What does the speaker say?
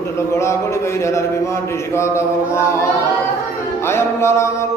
গড়াগড়ি বাইরে আর বিমার শিফা আতা ফরমাও। আয় আল্লাহ। আমার।